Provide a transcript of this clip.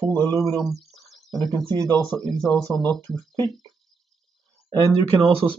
Full aluminum, and you can see it is also not too thick. And you can also